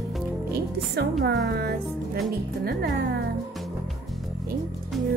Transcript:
Thank you so much. Nandito na lang. Thank you.